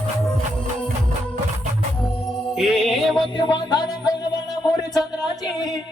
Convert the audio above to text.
ए मोती बांधान गवळा गोरी चंद्राची.